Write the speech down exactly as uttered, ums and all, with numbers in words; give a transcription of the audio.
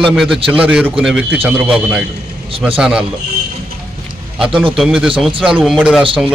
మీద చిల్లర ఏరుకునే వ్యక్తి చంద్రబాబు నాయుడు శ్మశానాల్లో. అతను తొమ్మిది సంవత్సరాలు ఉమ్మడి రాష్ట్రంలో.